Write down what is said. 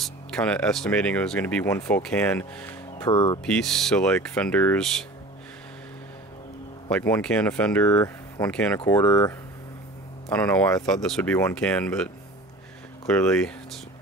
Kind of estimating it was going to be one full can per piece, so like fenders, like one can a fender, one can a quarter. I don't know why I thought this would be one can, but clearly it's